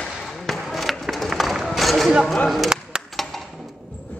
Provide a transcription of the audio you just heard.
Спасибо.